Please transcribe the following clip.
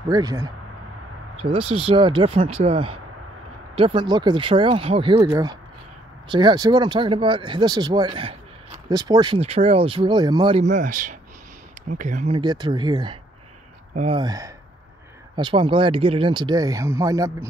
Bridge in. So this is a different look of the trail. Oh, here we go. See what I'm talking about? This is what this portion of the trail is really a muddy mess. Okay, I'm going to get through here. That's why I'm glad to get it in today. I might not